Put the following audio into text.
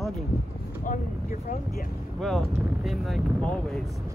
Vlogging. On your phone? Yeah. Well, in like always.